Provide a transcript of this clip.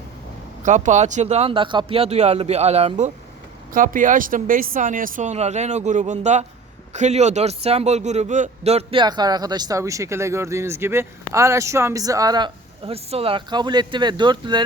Kapı açıldığı anda kapıya duyarlı bir alarm bu. Kapıyı açtım, 5 saniye sonra Renault grubunda Clio 4 Symbol grubu dörtlü yakar arkadaşlar, bu şekilde gördüğünüz gibi. Araç şu an bizi hırsız olarak kabul etti ve dörtlüleri